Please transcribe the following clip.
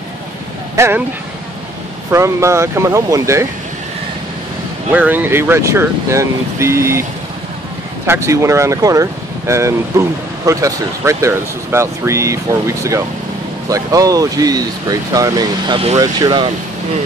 And from coming home one day wearing a red shirt, and the taxi went around the corner and boom, protesters right there. This was about 3-4 weeks ago. It's like, oh geez, great timing, have a red shirt on.